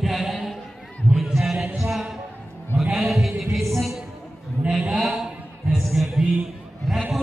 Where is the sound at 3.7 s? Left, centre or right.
Centre.